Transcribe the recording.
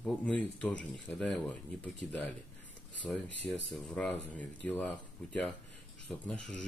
Мы тоже никогда его не покидали в своем сердце, в разуме, в делах, в путях, чтобы наша жизнь.